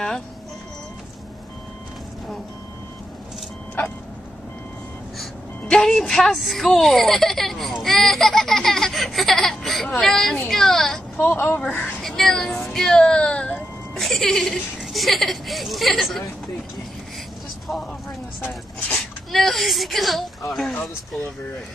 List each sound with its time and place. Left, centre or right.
5.7 s a woman's voice: centre
7.8 s a sound: centre
9.9 s speech: centre
10.5 s a sound: centre
11.1 s speech: left
11.5 s speech: centre
12.0 s a woman's voice: centre
19.3 s a woman's voice: centre